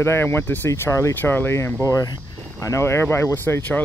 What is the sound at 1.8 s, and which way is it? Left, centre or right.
Speech, left.